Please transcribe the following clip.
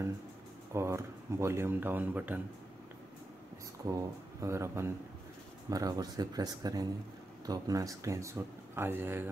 और volume down button, इसको अगर अपन बराबर से प्रेस करेंगे तो अपना स्क्रीनशॉट आ जाएगा।